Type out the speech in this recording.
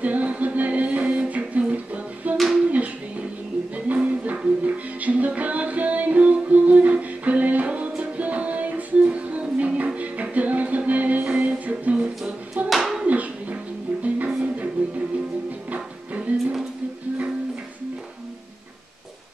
מתחת לעץ התות בכפר יושבים ומדברים, שום דבר אחר אינו קורה בלילות הקיץ החמים. מתחת לעץ התות בכפר יושבים ומדברים, בלילות הקיץ החמים.